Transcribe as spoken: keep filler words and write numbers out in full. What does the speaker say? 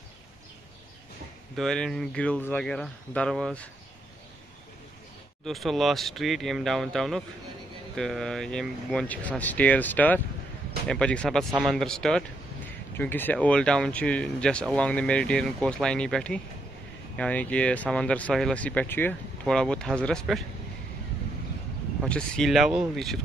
دارٮ۪ن ہٕنٛدۍ گرِلز وغیرہ، دروازٕ۔ دوستو، لاسٹ سٹریٖٹ ییٚمہِ ڈاوُن ٹاونُک، تہٕ ییٚمہِ بۄن چھِ گژھان سٹیر سٹارٹ، اَمہِ پَتہٕ چھِ گژھان پَتہٕ سمنٛدر سٹارٹ۔ چوٗنٛکہِ یُس یہِ اولڈ ٹاوُن چھُ just along the Mediterranean coast لاینی پٮ۪ٹھٕے، یعنی کہِ سمنٛدر ساحلَسٕے پٮ۪ٹھ چھُ یہِ، تھوڑا بہت تھزرَس پٮ۪ٹھ۔ ہۄ چھِ سی لیول، یہِ چھِ۔